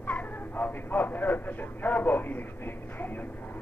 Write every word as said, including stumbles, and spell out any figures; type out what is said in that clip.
Uh, because ער איז such a terrible Yiddish speaking.